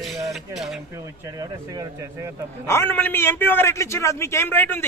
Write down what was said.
అవును, మళ్ళీ మీ ఎంపీ గారు ఎట్లా ఇచ్చారు? అది మీకు ఏం రైట్ ఉంది?